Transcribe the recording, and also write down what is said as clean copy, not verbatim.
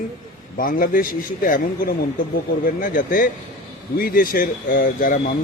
বাংলাদেশ ইস্যুতে এমন কোনো মন্তব্য করবেন না যাতে দুই দেশের যারা মানুষ।